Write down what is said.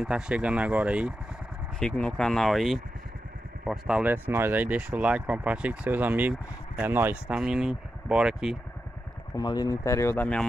Tá chegando agora aí, fique no canal aí, fortalece nós aí, deixa o like, compartilha com seus amigos. É nóis, estamos indo embora aqui, como ali no interior da minha